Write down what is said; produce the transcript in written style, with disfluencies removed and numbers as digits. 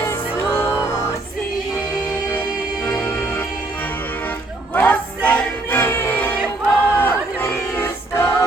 Ісусі, восени.